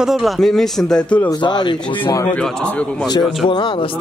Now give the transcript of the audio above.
Dobila. Mislim, da je tule v zadnji, če se ne motim. Če je bolano.